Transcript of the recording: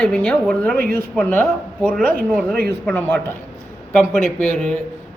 இவங்க ஒரு தடவை யூஸ் பண்ண பொருளை இன்னொரு தடவை யூஸ் பண்ண மாட்டாங்க. கம்பெனி பேர்.